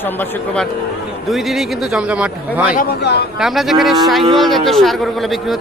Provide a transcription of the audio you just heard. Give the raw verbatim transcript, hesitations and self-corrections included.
সোমবার শুক্রবার দুই দিনই কিন্তু জমজমাট হয়। তা আমরা যেখানে শাহিওয়াল জাতীয় সার গরুগুলো বিক্রি হচ্ছে।